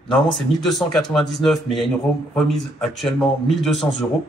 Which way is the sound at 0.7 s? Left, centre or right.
Centre.